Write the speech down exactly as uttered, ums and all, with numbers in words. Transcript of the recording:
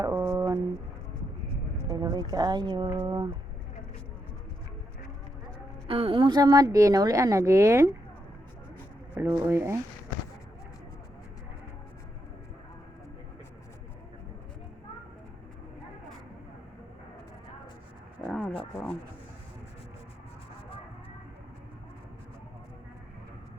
Kaon. Kay luoy kaayo. Ang imong samad din, naulian na din. Kaluoy ay. Ah, wala pa oh.